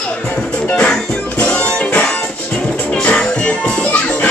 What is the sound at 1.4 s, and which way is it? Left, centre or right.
Music, left.